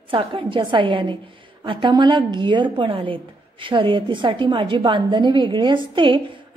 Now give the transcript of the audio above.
चाकांच्या साह्याने. आता मला गिअर पण आलेत. शर्यतीसाठी माझी बांधणी वेगळी असते.